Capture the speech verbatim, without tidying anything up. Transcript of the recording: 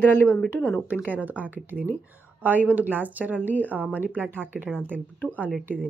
ಇದರಲ್ಲಿ ಬಂದುಬಿಟ್ಟು ನಾನು ಉಪ್ಪಿನಕಾಯಿ ಅನ್ನೋದು ಹಾಕಿಟ್ಟಿದ್ದೀನಿ. ಈ ಒಂದು ಗ್ಲಾಸ್ ಜಾರಲ್ಲಿ ಮನಿ ಪ್ಲಾಂಟ್ ಹಾಕಿಡೋಣ ಅಂತ ಹೇಳ್ಬಿಟ್ಟು ಅಲ್ಲಿಟ್ಟಿದ್ದೀನಿ.